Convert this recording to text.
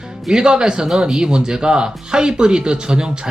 일각에서는 이 문제가 하이브리드 전용